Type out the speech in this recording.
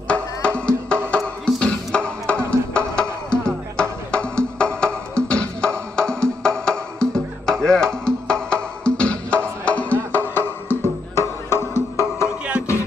Yeah.